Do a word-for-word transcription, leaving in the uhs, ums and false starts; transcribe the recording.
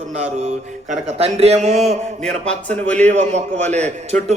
ఉన్నారు. కనుక తండ్రి ఏమో నేను పచ్చని ఒలీవ మొక్క వలె చెట్టు.